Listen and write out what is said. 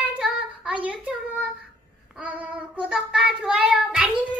저 유튜브 구독과 좋아요 많이.